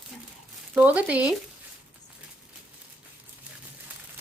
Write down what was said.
Logadi.